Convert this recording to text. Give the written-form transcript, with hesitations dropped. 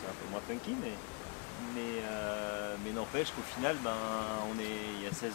C'est un peu moins funky, mais n'empêche qu'au final, ben, il y a 16